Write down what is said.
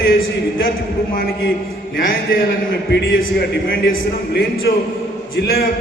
చేసి విద్యార్థి కుటుంబానికి న్యాయం చేయాలని మేము పీడిఎస్గా డిమాండ్ చేస్తున్నాం. లేనిచో జిల్లా.